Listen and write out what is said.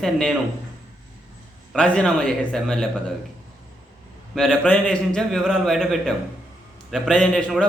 నేను రాజీనామా చేసేసి ఎమ్మెల్యే పదవికి. మేము రిప్రజెంటేషన్ ఇచ్చాం, వివరాలు బయట పెట్టాము. రిప్రజెంటేషన్ కూడా.